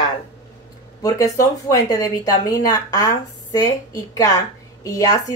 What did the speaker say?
Porque son fuente de vitamina A, C y K y ácido.